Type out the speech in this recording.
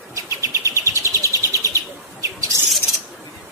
(no speech)